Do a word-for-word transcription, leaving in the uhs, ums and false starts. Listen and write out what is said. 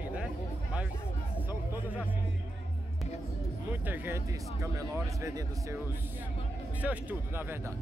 Né? Mas são todas assim. Muita gente, camelores vendendo seus, seus tudo, na verdade.